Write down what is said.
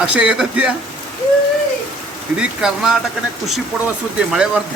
ಅಕ್ಷಯ್, ಏನಂತೀಯ? ಇಡೀ ಕರ್ನಾಟಕನೇ ಖುಷಿ ಪಡುವ ಸುದ್ದಿ, ಮಳೆ ಬರ್ತಾ.